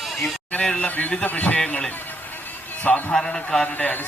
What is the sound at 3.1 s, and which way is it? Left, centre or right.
Speech, centre.